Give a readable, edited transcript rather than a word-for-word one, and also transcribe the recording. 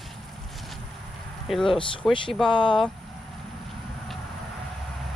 Your little squishy ball.